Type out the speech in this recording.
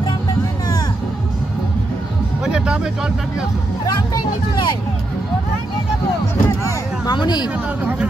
ওই যে ড্রামে জলটা নিয়ে আসো। মামুনি।